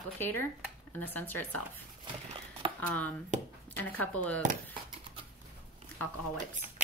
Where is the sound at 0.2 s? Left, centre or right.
Centre.